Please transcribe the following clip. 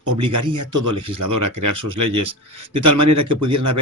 Obligaría a todo legislador a crear sus leyes de tal manera que pudieran haber